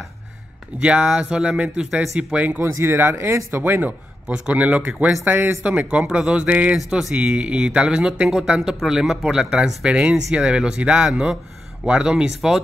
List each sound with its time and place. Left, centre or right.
0.7 s speech: centre
2.8 s speech: right
4.3 s speech: right
9.8 s speech: centre
12.4 s speech: centre